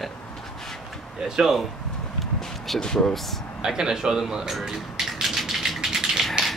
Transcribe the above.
Yeah, show them. Shit's gross. I kind of showed them already.